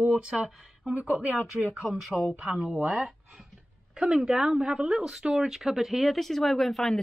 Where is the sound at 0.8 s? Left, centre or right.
Right.